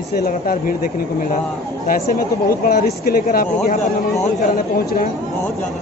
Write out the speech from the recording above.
से लगातार भीड़ देखने को मिल रहा है, तो ऐसे में तो बहुत बड़ा रिस्क लेकर आप लोग यहाँ पर नामांकन कराने पहुँच रहे हैं। बहुत ज़्यादा।